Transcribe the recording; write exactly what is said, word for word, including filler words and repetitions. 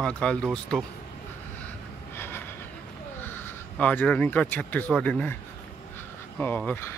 महाकाल दोस्तों, आज रनिंग का छत्तीसवां दिन है और।